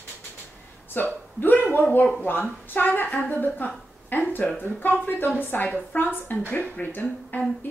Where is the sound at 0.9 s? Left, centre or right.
Left.